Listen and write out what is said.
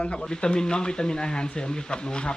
ครับวิตามินเนาะวิตามินอาหารเสริมเกี่ยวกับหนูครับ